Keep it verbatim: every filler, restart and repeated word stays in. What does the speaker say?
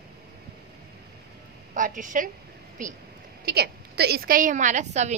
Partition P, ठीक है। तो इसका ही हमारा सब।